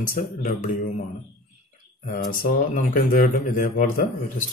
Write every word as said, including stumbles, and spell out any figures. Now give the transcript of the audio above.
ഡബ്ല്യുവുമാണ്. So നമുക്ക് എന്ത് കിട്ടും? ഇതേപോലത്തെ ഒരു.